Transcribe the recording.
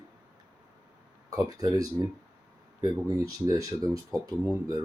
Kapitalizmin ve bugün içinde yaşadığımız toplumun ve